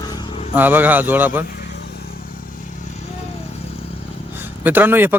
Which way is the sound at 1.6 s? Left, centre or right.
Left.